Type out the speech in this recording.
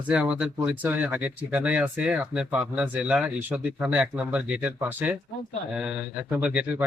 যে আমাদের পরিচয় আগের ঠিকানাই আছে, আপনার পাবনা জেলা ঈশ্বরদী থানা 1 নম্বর গেটের পাশে, 1 নম্বর গেটের।